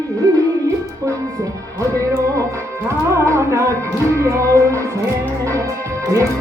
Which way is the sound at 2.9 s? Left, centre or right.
Right.